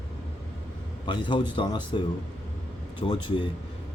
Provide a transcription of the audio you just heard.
많이 사오지도 않았어요. 저번 주에.